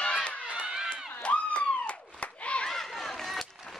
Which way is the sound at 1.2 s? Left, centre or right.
Left.